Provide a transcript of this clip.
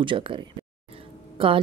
पूजा करें। काली।